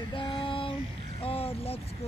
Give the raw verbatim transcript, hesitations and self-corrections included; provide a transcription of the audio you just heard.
Down और legs को।